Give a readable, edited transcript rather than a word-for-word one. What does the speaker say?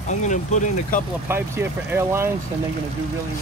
I'm gonna put in a couple of pipes here for airlines, and they're gonna do really